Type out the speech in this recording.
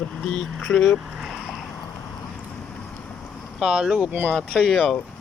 วัสดีครับ พาลูกมาเที่ยว